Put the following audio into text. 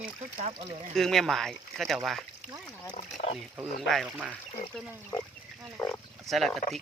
เขาจับเอาเลย อึ่งแม่หมายเขาเจ้าว่า หลายหลาย นี่เอาอึ่งไล่ออกมา ตัวหนึ่งนั่นน่ะ ใส่ละกระติก